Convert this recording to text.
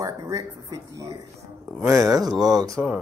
Park and Rec for 50 years. Man, that's a long time.